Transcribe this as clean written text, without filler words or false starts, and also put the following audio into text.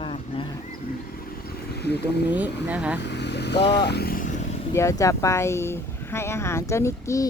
านนะคะ อยู่ตรงนี้นะคะ ก็ เดี๋ยวจะไปให้อาหารเจ้านิกกี้